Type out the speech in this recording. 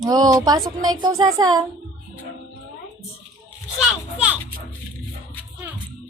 Oh, pasok na ikaw, Sasa.